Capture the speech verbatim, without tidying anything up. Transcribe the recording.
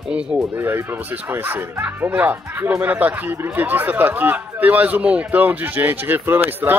Um rolê aí pra vocês conhecerem. Vamos lá, Filomena tá aqui, Brinquedista tá aqui, tem mais um montão de gente, Refrão na estrada.